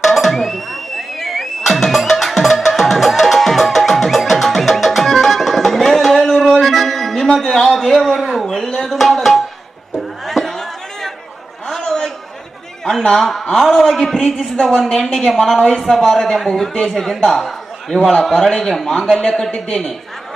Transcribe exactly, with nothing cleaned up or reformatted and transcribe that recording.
ಆಶೀರ್ವದಿಸಿ. ಮೇಲೇಳು ರೋಹಿಣಿ, ನಿಮಗೆ ಆ ದೇವರು ಒಳ್ಳೆಯದು ಮಾಡಲಿ. ಆಳವಾಗಿ ಅಣ್ಣ, ಆಳವಾಗಿ ಪ್ರೀತಿಸಿದ ಒಂದೆಣ್ಣಿಗೆ ಮನ ನೋಯಿಸಬಾರದೆಂಬ ಉದ್ದೇಶದಿಂದ ಇವಳ ಕೊರಳಿಗೆ ಮಾಂಗಲ್ಯ ಕಟ್ಟಿದ್ದೇನೆ.